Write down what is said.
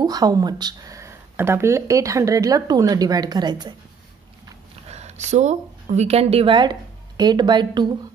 How much? आता आपल्याला 800ला टूनं divide करायचं आहे. So we can divide 8 by 2.